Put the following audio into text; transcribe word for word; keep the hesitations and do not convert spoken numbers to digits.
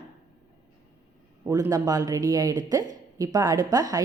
உளுந்தம்பால் ready ஆகிடுத்து. இப்போ அடுப்பை high.